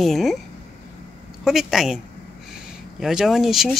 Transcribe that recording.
호빗땅인 여전히.